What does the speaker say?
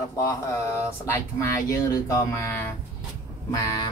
របស់ស្ដេចខ្មែរយើងឬក៏មក។